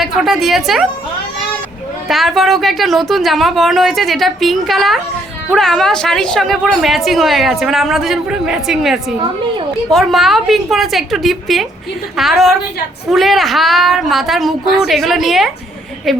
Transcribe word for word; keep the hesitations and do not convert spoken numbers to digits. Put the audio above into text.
এক ফোঁটা দিয়েছে। তারপর ওকে একটা নতুন জামা পরানো হয়েছে, যেটা পিঙ্ক কালার, পুরো আমার শাড়ির সঙ্গে পুরো ম্যাচিং হয়ে গেছে। মানে আমরা দুজন পুরো ম্যাচিং ম্যাচিং। ওর মাও পিঙ্ক পরেছে, একটু ডিপ পিঙ্ক। আর ওর ফুলের হার, মাথার মুকুট এগুলো নিয়ে এই।